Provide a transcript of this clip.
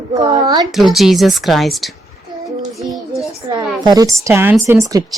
God through Jesus Christ. Through Jesus Christ. For it stands in Scripture.